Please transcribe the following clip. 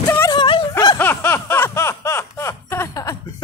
Der var et hul!